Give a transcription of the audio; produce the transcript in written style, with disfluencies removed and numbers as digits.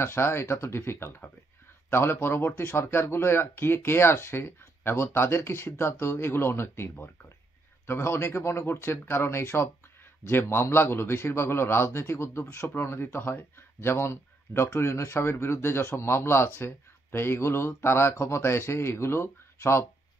আসা এটা তো ডিফিকাল্ট হবে। তাহলে পরবর্তী সরকারগুলো কে কে আসে এবং তাদের কি সিদ্ধান্ত, এগুলো অনেক নির্ভর করে। তবে অনেকে মনে করছেন, কারণ এইসব যে মামলাগুলো বেশিরভাগ হলো রাজনৈতিক উদ্দেশ্য প্রণোদিত হয়, যেমন ডক্টর ইউনূস সাহেবের বিরুদ্ধে যেসব মামলা আছে, তো এগুলো তারা ক্ষমতায় এসে এগুলো সব